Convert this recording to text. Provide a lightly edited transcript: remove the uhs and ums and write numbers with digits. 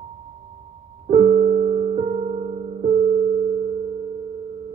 (no speech)